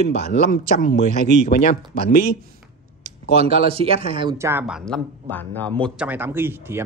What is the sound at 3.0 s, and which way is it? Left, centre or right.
Speech, right.